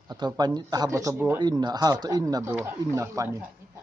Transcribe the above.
A to pani, aha, bo to było inna, aha, to inna było, inna pani. Tak.